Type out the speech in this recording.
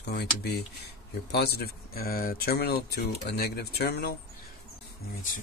Going to be your positive terminal to a negative terminal. Let me